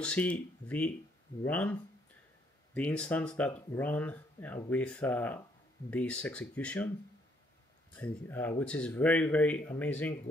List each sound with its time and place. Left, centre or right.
0.0 s speech: centre
7.9 s speech: centre